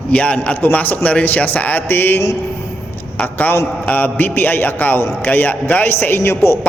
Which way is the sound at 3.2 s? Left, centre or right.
Left.